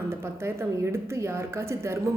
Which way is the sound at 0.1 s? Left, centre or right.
Right.